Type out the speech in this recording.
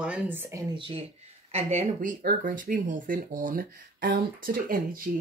Wands energy. And then we are going to be moving on to the energy.